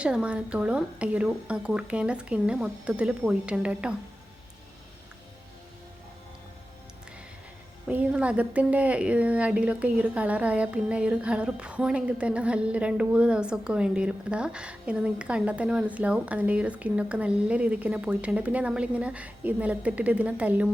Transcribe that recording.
ശതമാനത്തോളം ഈ ഒരു കൂർക്കേന്റെ സ്കിന്ന് മൊത്തത്തിൽ പോയിട്ടുണ്ട് കേട്ടോ. ഈ ഒരു നഖത്തിന്റെ അടിയിലൊക്കെ ഈ ഒരു കളറായാൽ പിന്നെ ഈ ഒരു കളർ പോകണമെങ്കിൽ തന്നെ നല്ല 2-3 ദിവസമൊക്കെ വേണ്ടി വരും. അതാ ഇത് നിങ്ങൾക്ക് കണ്ടാൽ തന്നെ മനസ്സിലാവും അതിന്റെ ഈ ഒരു സ്കിന്നൊക്കെ നല്ല രീതിക്ക് തന്നെ പോയിട്ടുണ്ട്. പിന്നെ നമ്മളിങ്ങനെ ഈ നിലത്തിട്ടിട്ട് ഇതിനെ തല്ലുമ്പോൾ.